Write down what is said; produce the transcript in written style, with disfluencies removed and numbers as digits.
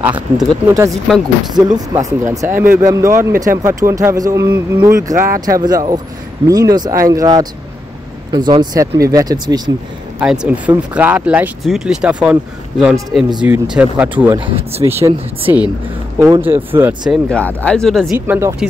8.3. Und da sieht man gut diese Luftmassengrenze. Einmal über dem Norden mit Temperaturen teilweise um 0 Grad, teilweise auch minus 1 Grad. Und sonst hätten wir Werte zwischen 1 und 5 Grad, leicht südlich davon, sonst im Süden Temperaturen zwischen 10 und 14 Grad. Also da sieht man doch die